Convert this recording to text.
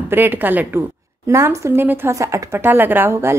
Bread का लड्डू। नाम सुनने में थोड़ा सा अटपटा लग रहा होगा,